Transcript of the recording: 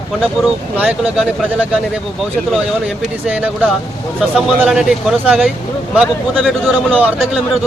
కొండాపూరు నాయకులకు కానీ ప్రజలకు కానీ రేపు భవిష్యత్తులో ఎవరు ఎంపీటీసీ అయినా కూడా సత్సంబంధాలు అనేవి కొనసాగాయి. మాకు కూతవేటు దూరంలో అర్ధ కిలోమీటర్.